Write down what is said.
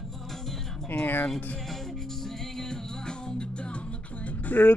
And there